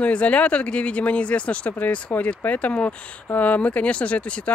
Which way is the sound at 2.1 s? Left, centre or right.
Left.